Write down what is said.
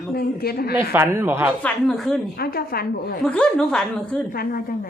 175 ในฝันบ่ครับ ฝันเมื่อคืนนี่ เอาเจ้าฝันบ่เอ่ย เมื่อคืนหนูฝันเมื่อคืน ฝันว่าจังได